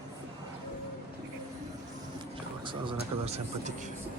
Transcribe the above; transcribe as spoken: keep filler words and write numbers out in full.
Baksanıza ne kadar sempatik.